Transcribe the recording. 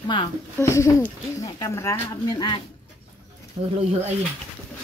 មកអ្នកកាមេរ៉ាអត់មានអាចរើលុយរើអី។